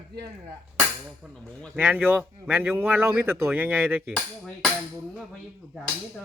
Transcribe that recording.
เตี้ยนล่ะ โอ้เพิ่นเอาหมูมา แมนอยู่แมนอยู่งัวเรามีแต่ตัวใหญ่ๆได้กี่ ว่าไปการบุญว่าไปบุญมีแต่